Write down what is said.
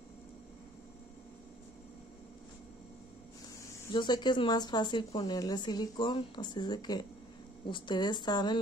Yo sé que es más fácil ponerle silicón, así es de que ustedes saben.